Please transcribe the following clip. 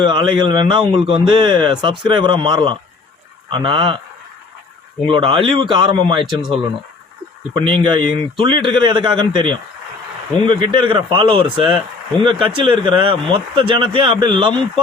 அலைகள் வேணால் உங்களுக்கு வந்து சப்ஸ்கிரைபராக மாறலாம். ஆனால் உங்களோட அழிவுக்கு ஆரம்பமாயிடுச்சுன்னு சொல்லணும். இப்போ நீங்கள் துள்ளிட்டு இருக்கிறது எதுக்காகன்னு தெரியும். உங்ககிட்ட இருக்கிற ஃபாலோவர்ஸை, உங்கள் கட்சியில் இருக்கிற மொத்த ஜனத்தையும் அப்படியே லம்பா.